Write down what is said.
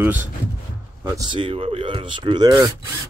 Let's see what we got. There's a screw there.